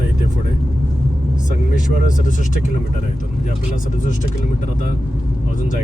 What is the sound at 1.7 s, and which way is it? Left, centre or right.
Speech, left.